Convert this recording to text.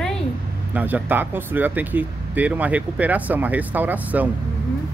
Não, já está construída, tem que ter uma recuperação, uma restauração. Uhum.